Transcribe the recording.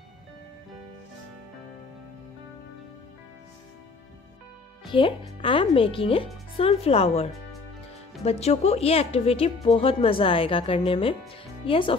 Here I am making a sunflower. बच्चों को ये एक्टिविटी बहुत मज़ा आएगा करने में। Yes, of